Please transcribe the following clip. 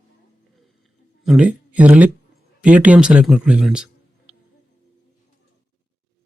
ನೋಡಿ, ಇದರಲ್ಲಿ Paytm select ಮಾಡ್ಕೊಳ್ಳಿ ಫ್ರೆಂಡ್ಸ್.